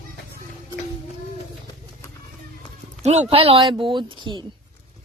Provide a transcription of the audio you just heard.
ลูกไผ่ลอยบูขี่